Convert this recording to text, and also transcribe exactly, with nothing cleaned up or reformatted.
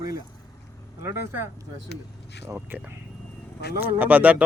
നല്ല ടേസ്റ്റാ. ഓക്കെ, അപ്പോൾ അതാട്ടോ.